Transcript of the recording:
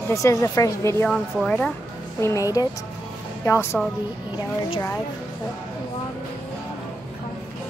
This is the first video in Florida. We made it. Y'all saw the 8-hour drive.